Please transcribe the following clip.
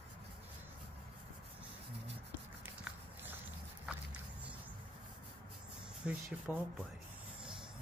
Where's your ball, buddy?